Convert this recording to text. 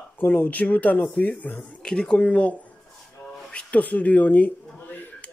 この内蓋の切り込みもフィットするように。